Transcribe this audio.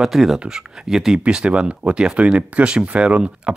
πατρίδα τους, γιατί πίστευαν ότι αυτό είναι πιο συμφέρον.